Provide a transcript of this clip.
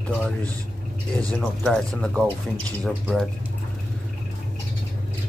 Diaries, here's an update on the goldfinches I've bred.